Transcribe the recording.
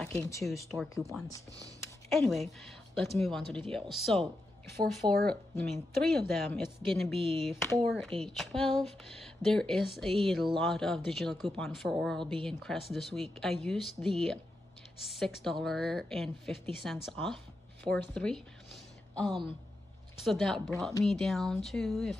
Checking to store coupons. Anyway, let's move on to the deal. So for three of them, it's gonna be 4, 8, 12. There is a lot of digital coupon for Oral-B and Crest this week. I used the $6.50 off for three. So that brought me down to, if